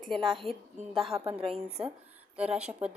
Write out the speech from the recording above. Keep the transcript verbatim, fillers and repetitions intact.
घेतलेला आहे दहा पंधरा इंच. तर अशा पद्धतीने.